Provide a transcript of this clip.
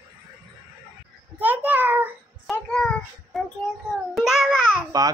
Pak.